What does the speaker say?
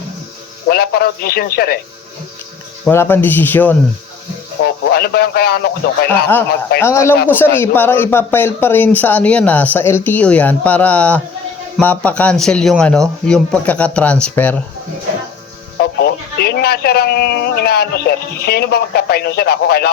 Wala pa raw decision, sir, eh. Wala pang desisyon. Opo. Ano ba yung kaya ano ko doon? Kailangan ko mag-file pa sa Ang alam ko sir, eh, abogado parang ipapile pa rin sa ano yan ah, sa LTO yan para mapa-cancel yung ano, yung pagkaka-transfer. Opo. Yun nga sir ang inaano, sir. Sino ba magka-file nun, sir? Ako kailangan.